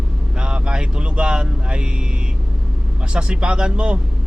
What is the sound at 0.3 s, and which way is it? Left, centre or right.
Speech, right.